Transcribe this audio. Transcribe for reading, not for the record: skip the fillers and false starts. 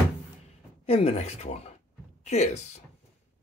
in the next one. Cheers.